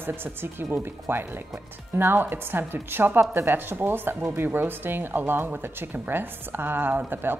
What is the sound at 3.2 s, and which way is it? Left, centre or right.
Speech, right.